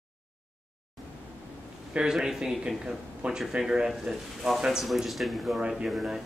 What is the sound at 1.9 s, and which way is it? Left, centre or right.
Speech, centre.